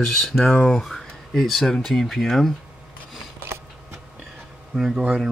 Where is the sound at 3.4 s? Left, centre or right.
Right.